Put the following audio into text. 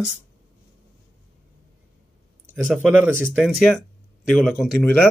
Esa fue la resistencia, digo la continuidad.